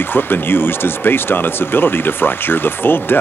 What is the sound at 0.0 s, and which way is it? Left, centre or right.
Speech, left.